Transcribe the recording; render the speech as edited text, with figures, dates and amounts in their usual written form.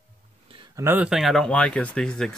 Another thing I don't like is these